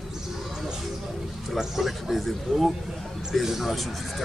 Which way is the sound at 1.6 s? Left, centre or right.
Centre.